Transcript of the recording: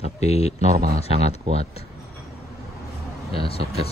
Tapi normal, sangat kuat. Ya, soket.